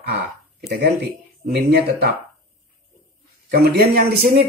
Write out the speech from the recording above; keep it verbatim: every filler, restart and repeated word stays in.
A. Kita ganti, minnya tetap. Kemudian yang di sini.